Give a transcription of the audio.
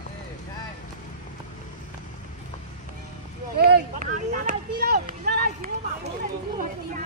Ra đây, đi đâu? Ra đây, chú bảo bố.